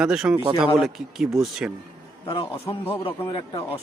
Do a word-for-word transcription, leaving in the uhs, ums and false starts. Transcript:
তাদের সঙ্গে কথা বলে কি কি বুঝছেন? তারা অসম্ভব রকমের একটা।